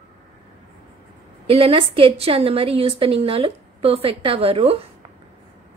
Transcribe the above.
இல்லைன்னா ஸ்கெட்ச் அந்த மாதிரி யூஸ் பண்ணிங்கனாலும் பர்ஃபெக்டாக வரும்.